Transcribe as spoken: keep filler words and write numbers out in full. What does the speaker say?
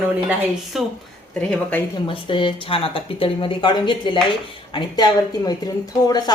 बनवलेलं आहे सूप. तर हे बघा, इथे मस्त छान आता पितळीमध्ये काढून घेतलेलं आहे आणि त्यावरती मैत्रीण थोडंसं.